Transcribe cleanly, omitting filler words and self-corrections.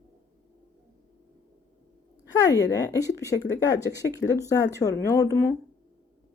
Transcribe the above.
Her yere eşit bir şekilde gelecek şekilde düzeltiyorum yoğurdumu.